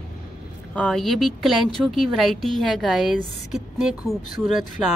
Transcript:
ये भी क्लेंचो की वैरायटी है गाइस, कितने खूबसूरत फ्लावर।